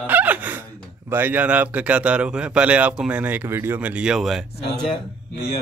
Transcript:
भाईजान, आपका क्या तारुफ है? पहले आपको मैंने एक वीडियो में लिया हुआ है। अच्छा।